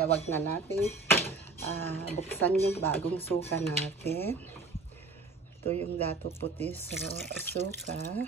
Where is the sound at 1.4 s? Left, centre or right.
Centre.